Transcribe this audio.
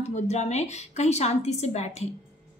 मुद्रा में कहीं शांति से बैठें।